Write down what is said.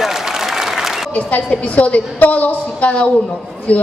Está al servicio de todos y cada uno.